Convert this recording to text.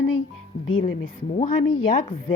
Білими смугами, як.